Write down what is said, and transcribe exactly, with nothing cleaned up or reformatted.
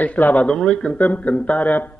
Slava Domnului, cântăm cântarea.